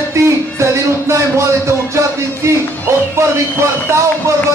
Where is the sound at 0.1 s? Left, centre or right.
Right.